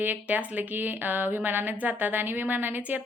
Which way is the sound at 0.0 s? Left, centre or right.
Right.